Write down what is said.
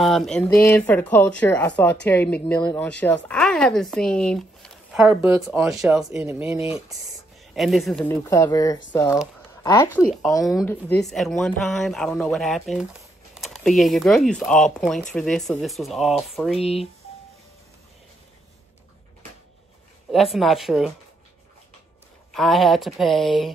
And then for the culture, I saw Terry McMillin on shelves. I haven't seen her books on shelves in a minute. And this is a new cover. So I actually owned this at one time. I don't know what happened. But yeah, your girl used all points for this. So this was all free. That's not true. I had to pay.